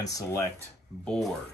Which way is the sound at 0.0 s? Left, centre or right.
Centre.